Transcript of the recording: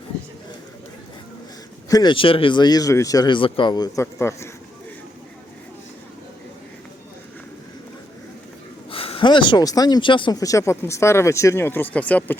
Біля черги за їжею, черги за кавою. Так. Але що, останнім часом хоча б атмосфера вечірнього Трускавця.